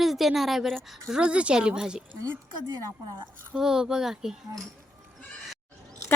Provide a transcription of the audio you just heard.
देणार आहे बरं, रोजच आली भाजी. इतकं दे ना कुणाला. हो, बघा की.